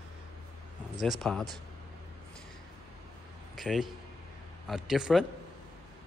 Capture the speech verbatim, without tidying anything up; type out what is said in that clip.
Uh, this part, okay, are different.